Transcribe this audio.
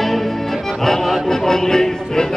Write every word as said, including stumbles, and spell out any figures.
Salatukon.